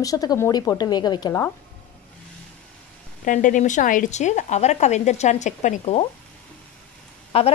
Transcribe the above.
நிமிஷத்துக்கு மூடி போட்டு வேக வைக்கலாம். 2 நிமிஷம் ஆயிடுச்சு. அவரைக்காய் வெந்துருச்சான்னு செக் பண்ணிக்குவோம்.